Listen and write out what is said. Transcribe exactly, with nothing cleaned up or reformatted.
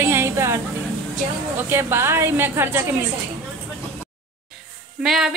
यहीं पे आरती। Okay bye, मैं घर जाके मिलती हूँ। मैं अभी।